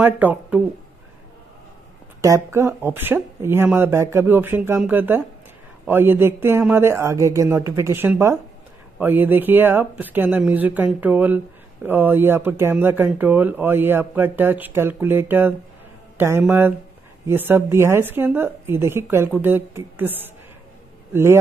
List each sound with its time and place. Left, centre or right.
0.0 s speech: centre
2.2 s a man's voice: centre